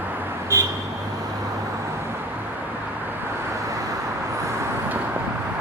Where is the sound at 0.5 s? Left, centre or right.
Right.